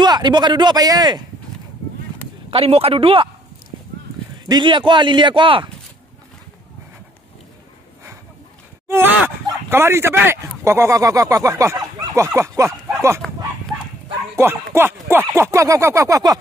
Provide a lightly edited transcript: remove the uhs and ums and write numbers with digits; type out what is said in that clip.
Duduak, rimbo ka duduak, pai, eh. Ka rimbo ka duduak. Lilia kuah, lilia kuah. Kuah, kamari capek. Kuah, kuah, kuah. Kuah, kuah, kuah, kuah. Kuah, kuah, kuah, kuah.